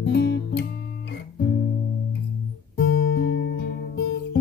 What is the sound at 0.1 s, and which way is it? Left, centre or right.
Music, left.